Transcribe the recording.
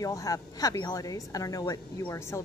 You all have happy holidays. I don't know what you are celebrating.